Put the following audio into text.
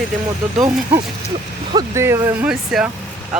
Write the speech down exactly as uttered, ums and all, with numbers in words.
Йдемо додому, подивимося.